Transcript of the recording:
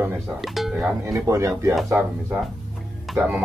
Pemirsa, ya kan? Ini pohon yang biasa pemirsa, tidak.